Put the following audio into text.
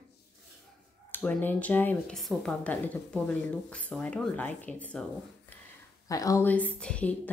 When they dry, make your soap have that little bubbly look, so I don't like it. So I always take